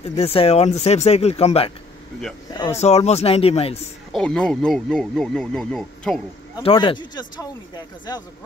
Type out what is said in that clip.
This on the same cycle come back. Yeah. So almost 90 miles. Oh, no. Total. Total. I'm glad you just told me that, because that was a